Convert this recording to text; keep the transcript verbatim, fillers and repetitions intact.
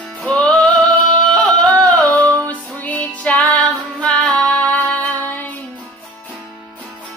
Oh, sweet child of mine.